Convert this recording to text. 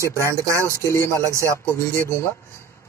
से ब्रांड का है, उसके लिए मैं अलग से आपको वीडियो दूंगा।